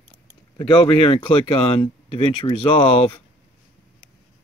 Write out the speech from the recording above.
If I go over here and click on DaVinci Resolve,